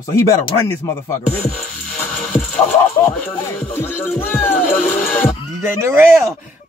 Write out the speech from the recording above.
So he better run this motherfucker, really. DJ Darrell.